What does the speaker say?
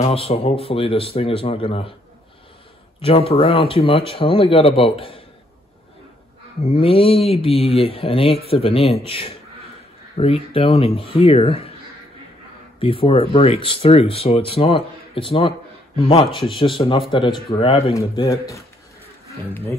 Also, hopefully this thing is not gonna jump around too much. I only got about maybe an eighth of an inch right down in here before it breaks through. So it's not much. It's just enough that it's grabbing the bit and